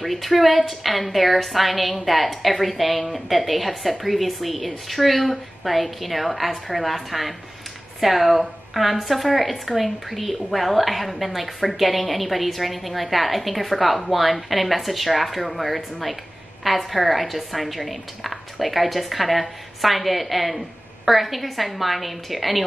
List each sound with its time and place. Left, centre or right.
0.0 s a woman's voice: centre